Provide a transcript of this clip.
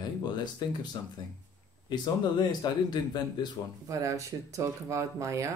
Okay, well, let's think of something. It's on the list. I didn't invent this one. But I should talk about Maya.